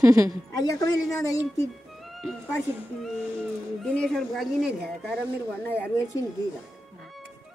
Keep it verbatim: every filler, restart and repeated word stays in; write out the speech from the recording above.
आ एकमेली जाँदा यी पर्सि दिनेश्वर बुवाली नै भएका र मेरो भन्न यार एकछिन।